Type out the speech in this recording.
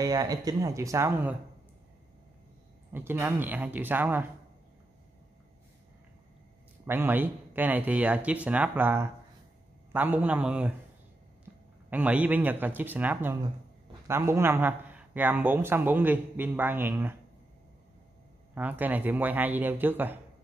Cây S9 2,6 triệu mọi người. S9 ám nhẹ 2,6 triệu ha. Bản Mỹ, cây này thì chip Snap là 845 mọi người. Bản Mỹ với bản Nhật là chip Snap nha mọi người. 845 ha. RAM 464 GB, pin 3000 nè. Đó, cây này thì em quay hai video trước rồi.